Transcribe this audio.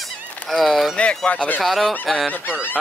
Nick, watch avocado and.